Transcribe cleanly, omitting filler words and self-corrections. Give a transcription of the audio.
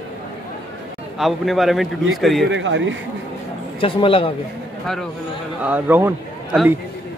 आप अपने बारे में इंट्रोड्यूस करिए। चश्मा लगा के। Hello hello hello. Rohan Ali.